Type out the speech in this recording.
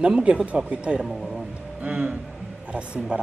Namubwiye ko twakwitahira mu Burundi, arasimbara.